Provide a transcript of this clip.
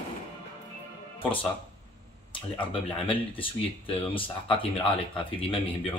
فرصة لأرباب العمل لتسوية مستحقاتهم العالقة في ذمامهم.